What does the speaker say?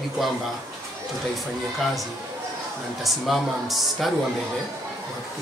Kwamba tutaifanyia kazi na nitasimama mstari wa mbele.